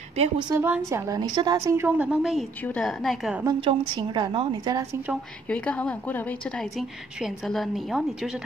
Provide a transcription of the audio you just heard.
别胡思乱想了，你是他心中的梦寐以求的那个梦中情人哦，你在他心中有一个很稳固的位置，他已经选择了你哦，你就是。